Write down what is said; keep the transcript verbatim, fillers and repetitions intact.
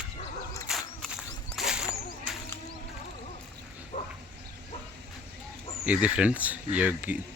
ఇది ఫ్రెండ్స్ యోగి.